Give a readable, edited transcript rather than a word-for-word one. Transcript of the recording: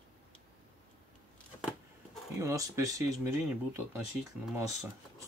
И у нас теперь все измерения будут относительно массы.